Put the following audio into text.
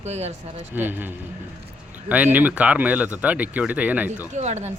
ಹೋಗ್ಯಾರ ಸರ್ ಅಷ್ಟೇ. ಹ್ಞೂ ಹ್ಞೂ ಹ್ಞೂ ಹ್ಞೂ ನಿಮಗೆ ಕಾರ್ ಮೇಲೆ ಹತ್ತತ್ತಾ, ಡಿಕ್ಕಿ ಹೊಡಿತಾ, ಏನಾಯಿತು? ಡಿಕ್ಕಿ ಹೊಡ್ದನ್.